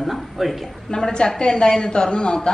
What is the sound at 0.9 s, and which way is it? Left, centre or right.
A woman's voice, centre.